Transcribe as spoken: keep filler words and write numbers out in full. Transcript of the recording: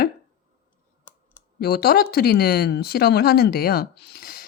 요거 떨어뜨리는 실험을 하는데요.